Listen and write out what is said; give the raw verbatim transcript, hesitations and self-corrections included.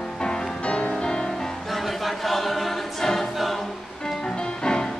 Now if I call her on the telephone.